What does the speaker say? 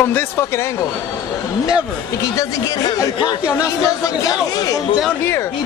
From this fucking angle. Never. He doesn't get hit. And Pacquiao knocks He doesn't get hit. From down here. He